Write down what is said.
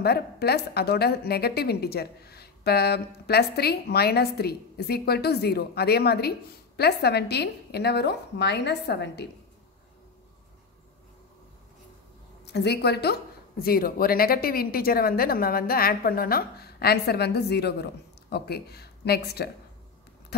Plus அதோட negative integer. இப்போ +3 -3 is equal to 0. அதே மாதிரி +17 என்ன வரும்? -17 is equal to 0. ஒரு நெகட்டிவ் இன்டிஜரை வந்து நம்ம வந்து ஆட் பண்ணோன்னா ஆன்சர் வந்து 0 வரும். Okay, next.